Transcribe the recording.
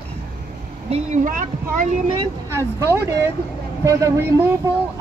The Iraq Parliament has voted for the removal.